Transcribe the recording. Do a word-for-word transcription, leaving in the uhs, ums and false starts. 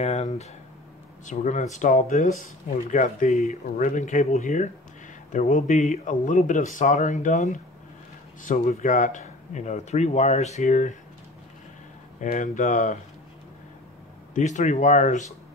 And so we're gonna install this. We've got the ribbon cable here. There will be a little bit of soldering done. So we've got, you know, three wires here, and uh, these three wires